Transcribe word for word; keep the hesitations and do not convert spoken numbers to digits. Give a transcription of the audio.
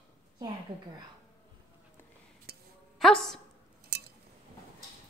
Yeah, good girl. House.